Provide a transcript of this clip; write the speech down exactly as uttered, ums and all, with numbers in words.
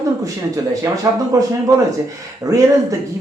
নং কোশ্চেনে চলে আসি। আমার সাত নং কোশ্চেনে বলা হয়েছে, rearrange the.